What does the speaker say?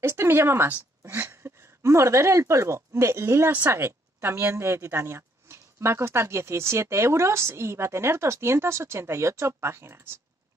Este me llama más. Morder el polvo, de Lila Sage, también de Titania. Va a costar 17 euros y va a tener 288 páginas.